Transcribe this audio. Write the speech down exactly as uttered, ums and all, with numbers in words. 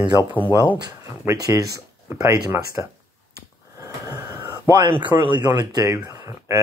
Open World, which is the Pagemaster. What I'm currently going to do